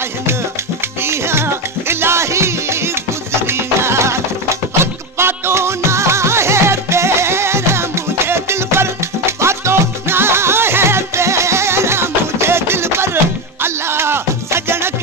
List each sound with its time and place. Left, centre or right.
1.0 s music: right